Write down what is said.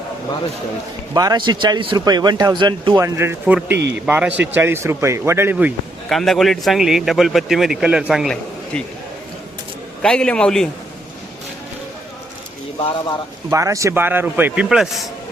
1240. 1240 रुपये, 1240, 1240 रुपये. वडाळी भुई. कांदा क्वालिटी चांगली, डबल पत्तीमध्ये कलर चांगला आहे. ठीक. काय गेले माऊली? 12 12. 1212 रुपये. पिंपळस.